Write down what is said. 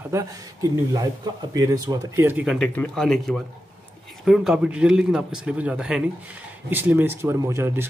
था कि new life का अपीयरेंस हुआ था एयर के कंटेक्ट में आने के बाद। एक्सपेरिमेंट काफ़ी डिटेल, लेकिन आपके सिलेबस ज़्यादा है नहीं, इसलिए मैं इसके बारे में बहुत ज़्यादा।